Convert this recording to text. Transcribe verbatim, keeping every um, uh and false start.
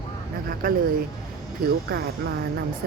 นะคะ ก็เลยถือโอกาสมานำเส